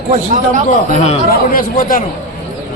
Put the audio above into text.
రాకుండా పోతాను.